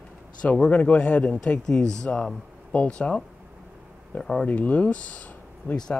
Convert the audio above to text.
So we're going to go ahead and take these bolts out. They're already loose, at least that